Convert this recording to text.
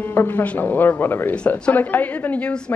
Or professional or whatever you say. So like I even use my